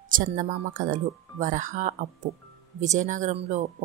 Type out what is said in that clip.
చందమామ కథలు. వరహ అప్పు. విజయనగరంలో.